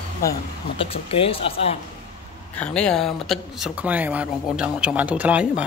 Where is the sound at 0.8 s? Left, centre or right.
Left.